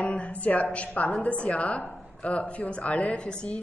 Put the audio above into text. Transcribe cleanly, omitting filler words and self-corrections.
Ein sehr spannendes Jahr für uns alle, für Sie.